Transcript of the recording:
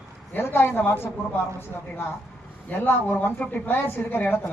எதுக்காக இந்த WhatsApp group ஆரம்பிச்சது அப்படின்னா, எல்லாம் ஒரு 150 பிளேயர்ஸ் இருக்கிற இடத்துல.